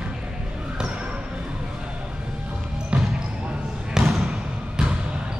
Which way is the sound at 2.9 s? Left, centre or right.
Right.